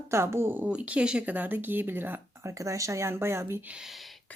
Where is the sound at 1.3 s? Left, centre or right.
Right.